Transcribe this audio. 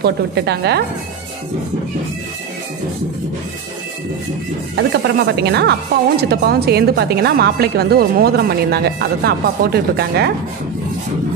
போட்டு விட்டுட்டாங்க. அதுக்கப்புறமா பார்த்திங்கன்னா அப்பாவும் சித்தப்பாவும் சேர்ந்து பார்த்திங்கன்னா மாப்பிள்ளைக்கு வந்து ஒரு மோதிரம் பண்ணியிருந்தாங்க. அதை தான் அப்பா போட்டுக்கிட்டு இருக்காங்க.